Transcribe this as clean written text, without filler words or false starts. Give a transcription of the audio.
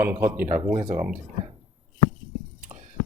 것이라고 해석하면 됩니다.